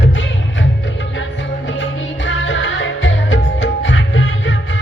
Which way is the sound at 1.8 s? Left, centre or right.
Left.